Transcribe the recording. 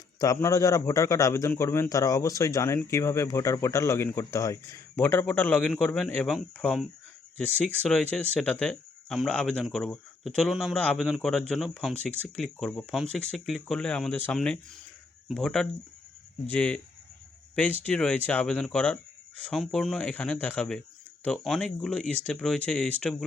তো আপনারা যারা ভোটার কার্ড আবেদন করবেন, তারা অবশ্যই জানেন কিভাবে voter portal log in করতে হয়। Voter portal log in করবেন এবং ফর্ম যে 6 রয়েছে সেটাতে আমরা আবেদন করব। তো চলুন, আমরা আবেদন করার জন্য ফর্ম 6-এ ক্লিক করব। ফর্ম 6-এ ক্লিক করলে আমাদের সামনে ভোটার যে পেজটি রয়েছে আবেদন করার, সম্পূর্ণ এখানে দেখাবে। তো অনেকগুলো স্টেপ রয়েছে, এই স্টেপগুলো।